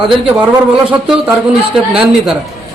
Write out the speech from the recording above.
তাদেরকে বারবার বলা সত্ত্বেও তার কোনো স্টেপ নেননি তারা।